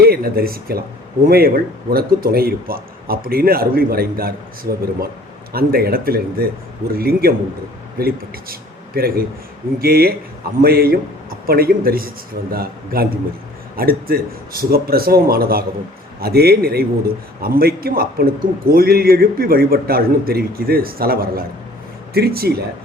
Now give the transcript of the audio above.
என்னை தரிசிக்கலாம், உமையவள் உனக்கு துணை இருப்பா அப்படின்னு அருளி மறைந்தார் சிவபெருமான். அந்த இடத்திலிருந்து ஒரு லிங்கம் ஒன்று வெளிப்பட்டுச்சு. பிறகு இங்கேயே அம்மையையும் அப்பனையும் தரிசிச்சுட்டு வந்தார் காந்திமதி. அடுத்து சுகப்பிரசவமானதாகவும் அதே நிறைவோடு அம்மைக்கும் அப்பனுக்கும் கோயில் எழுப்பி வழிபட்டாள்னு தெரிவிக்குது ஸ்தல வரலாறு. திருச்சியில்.